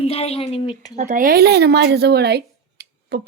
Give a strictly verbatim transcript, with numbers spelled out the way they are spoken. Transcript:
आता यायलाय ना माझ्याजवळ आहे.